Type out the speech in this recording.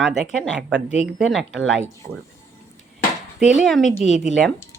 দেখেন একবার দেখবেন, একটা লাইক করবেন। তেলে আমি দিয়ে দিলাম।